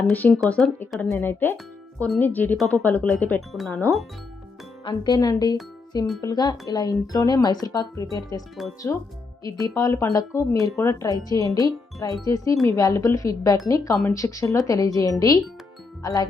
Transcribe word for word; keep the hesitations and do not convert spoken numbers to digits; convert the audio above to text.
Garnishing కోసం ఇక్కడ నేనైతే కొన్ని జీడిపప్పు పలుకులు అయితే పెట్టుకున్నాను. అంతేనండి, సింపుల్గా ఇలా ఇంట్లోనే మైసూర్ పాక్ ప్రిపేర్ చేసుకోవచ్చు. ఈ దీపావళి పండగకు మీరు కూడా ట్రై చేయండి. ట్రై చేసి మీ వాల్యుబుల్ ఫీడ్బ్యాక్ని కామెంట్ సెక్షన్లో తెలియజేయండి. అలాగే.